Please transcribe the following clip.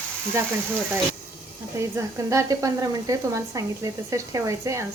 झाकण ठेवत आहे. आता हे झाकण 10 ते 15 मिनटे तुम्हाला सांगितले तसेच ठेवायचे आणि.